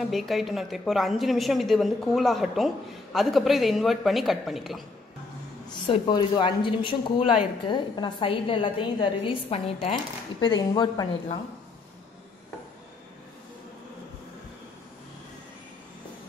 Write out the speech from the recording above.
Back ஆகிட்டுன்னு அர்த்தம். இப்போ ஒரு 5 நிமிஷம் இது வந்து கூலாகட்டும். அதுக்கப்புறம் இதை இன்வெர்ட் பண்ணி கட் பண்ணிக்கலாம். ஸோ இப்போ இது 5 நிமிஷம் கூலாகிருக்கு. இப்போ நான் சைடில் எல்லாத்தையும் இதை ரிலீஸ் பண்ணிட்டேன். இப்போ இதை இன்வெர்ட் பண்ணிடலாம்.